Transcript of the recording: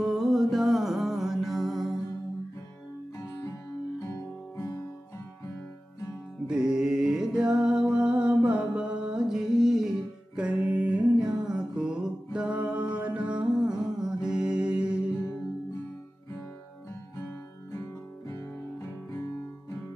दाना। दे द्यावा बाबा जी कन्या को दाना है।